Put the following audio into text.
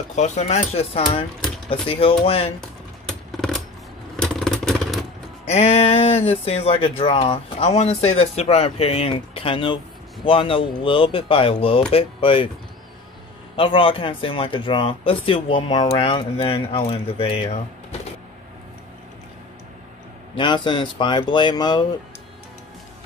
A closer match this time. Let's see who'll win. And it seems like a draw. I want to say that Super Hyperion kind of won a little bit by a little bit, but overall it kind of seemed like a draw. Let's do one more round and then I'll end the video. Now it's in its 5-blade mode.